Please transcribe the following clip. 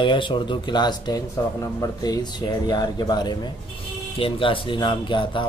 Urdu class 10 सबक number 23 Shahryar के बारे में कि इनका असली नाम क्या था।